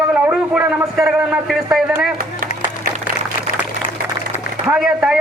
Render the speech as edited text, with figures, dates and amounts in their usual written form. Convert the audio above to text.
ಅವರಿಗೂ ಕೂಡ ನಮಸ್ಕಾರಗಳನ್ನ ತಿಳಿಸ್ತಾ ಇದ್ದೇನೆ. ಹಾಗೆ ತಾಯಿ.